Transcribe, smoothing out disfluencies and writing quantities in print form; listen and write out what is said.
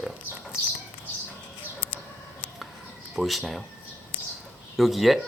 보이시나요? 여기에.